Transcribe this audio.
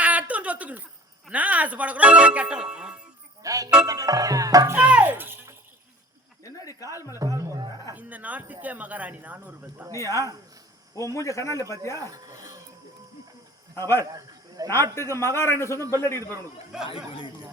அடுத்தவன் சொத்துக்கு நான் ஆசைப்படக்கூடாது, கெட்டவன். என்னடி கால் மேல கால் போடுற? இந்த நாட்டுக்கே மகாராணி நான் ஒருவன் தான். நீயா? உன் மூஞ்ச கண்ணால பாத்தியா? பார், நாட்டுக்கு மகாராணி சொன்ன பெல் அடிக்குது பாரு உனக்கு.